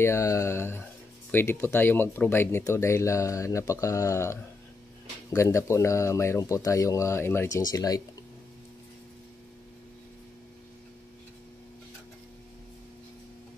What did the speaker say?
Pwede po tayo mag-provide nito dahil napaka ganda po na mayroon po tayong emergency light.